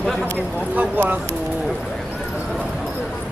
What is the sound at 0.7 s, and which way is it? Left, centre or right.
Speech, right.